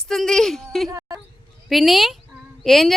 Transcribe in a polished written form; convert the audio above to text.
వస్తుంది పిన్ని? ఏం?